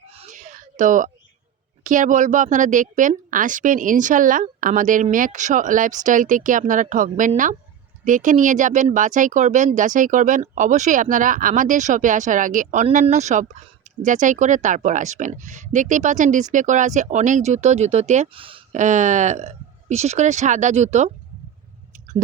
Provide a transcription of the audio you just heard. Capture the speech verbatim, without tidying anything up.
তো কি আর বলবো, আপনারা দেখবেন, আসবেন ইনশাল্লাহ। আমাদের ম্যাক লাইফস্টাইল থেকে আপনারা ঠকবেন না, দেখে নিয়ে যাবেন, বাছাই করবেন, যাচাই করবেন। অবশ্যই আপনারা আমাদের শপে আসার আগে অন্যান্য শপ যাচাই করে তারপর আসবেন। দেখতেই পাচ্ছেন ডিসপ্লে করা আছে অনেক জুতো, জুতোতে বিশেষ করে সাদা জুতো।